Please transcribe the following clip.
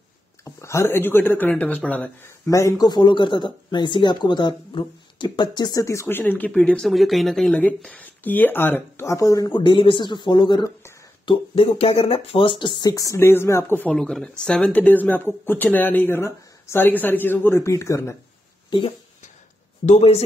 हर educator current affairs पढ़ा रहा है, मैं इनको फॉलो करता था, मैं इसीलिए आपको बता रहा हूँ कि 25 से 30 क्वेश्चन इनकी पीडीएफ से मुझे कहीं ना कहीं लगे कि ये आ रहा है। तो आप अगर इनको डेली बेसिस पे फॉलो कर रहे हो तो देखो क्या करना है, फर्स्ट 6 डेज में आपको फॉलो करना है, 7th days में आपको कुछ नया नहीं करना, सारी की सारी चीजों को रिपीट करना है, ठीक है। 2 बजे से।